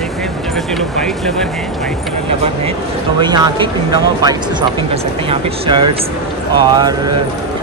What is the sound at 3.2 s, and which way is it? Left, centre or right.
Speech, centre.